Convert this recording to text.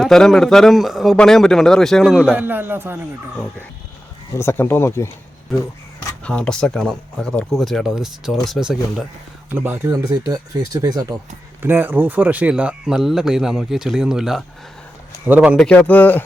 എടുത്താലും നമുക്ക് പണിയാൻ പറ്റും, വേണ്ട വേറെ വിഷയങ്ങളൊന്നുമില്ല. എല്ലാ എല്ലാ സാധനം കിട്ടും. ഓക്കെ, ഒരു സെക്കൻഡ് റോ നോക്കി, ഒരു ഹാൻഡ് റെസ്റ്റൊക്കെ കാണാം. അതൊക്കെ തുറക്കുകയൊക്കെ ചെയ്യാം കേട്ടോ. അതിൽ സ്റ്റോറേജ് സ്പേസ് ഒക്കെ ഉണ്ട്. അതിൽ ബാക്കി രണ്ട് seat face to face ആട്ടോ. പിന്നെ റൂഫ് രക്ഷയില്ല, നല്ല ക്ലീനാണ്. നോക്കി, ചെളിയൊന്നുമില്ല. അതുപോലെ വണ്ടിക്കകത്ത്.